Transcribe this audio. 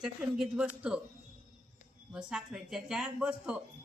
खणगीत बसतो, मग साखरेच्या चहात बसतो.